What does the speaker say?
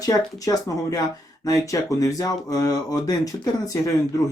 Чек, чесно говоря, навіть чеку не взяв. Один 14 гривень, другий.